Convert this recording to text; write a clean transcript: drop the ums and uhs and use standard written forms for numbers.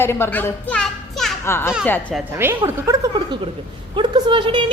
കാര്യം പറഞ്ഞത്? ആ, അച്ഛ അച്ഛ അച്ഛ, വേഗം കൊടുക്ക് കൊടുക്ക് കൊടുക്ക് കൊടുക്ക് കൊടുക്ക് സുഭാഷണി.